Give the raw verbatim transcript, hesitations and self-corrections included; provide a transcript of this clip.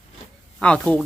อ้าวถูก